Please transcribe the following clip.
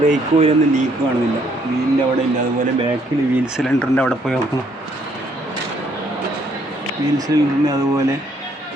Break ഓയിലൊന്നും leak കാണുന്നില്ല, വീലിന്റെ അവിടെ ഇല്ല. അതുപോലെ ബാക്കിൽ വീൽ സിലിണ്ടറിന്റെ അവിടെ പോയി നോക്കണം. വീൽ സിലിണ്ടറിന്റെ അതുപോലെ.